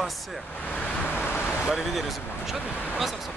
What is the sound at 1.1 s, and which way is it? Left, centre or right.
Vehicle, left.